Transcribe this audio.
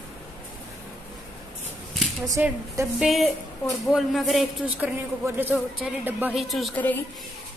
वैसे डब्बे और बॉल में अगर एक चूज करने को बोले तो चेरी डब्बा ही चूज करेगी।